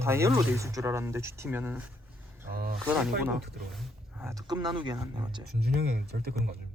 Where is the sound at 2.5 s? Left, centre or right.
Right.